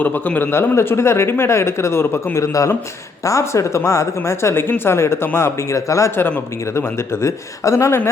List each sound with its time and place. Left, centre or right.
0.0 s a man's voice: left